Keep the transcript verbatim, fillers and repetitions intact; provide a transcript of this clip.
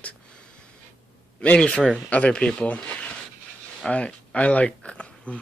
Maybe for other people. I I like.